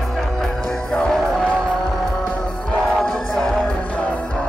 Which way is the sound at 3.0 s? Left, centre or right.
Centre.